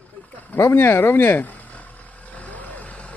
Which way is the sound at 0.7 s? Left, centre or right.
Left.